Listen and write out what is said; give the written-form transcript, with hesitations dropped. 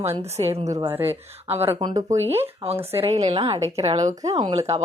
வந்து சேர்ந்துருவார். அவரை கொண்டு போய் அவங்க சிறையிலெல்லாம் அடைக்கிற அளவுக்கு அவங்களுக்கு.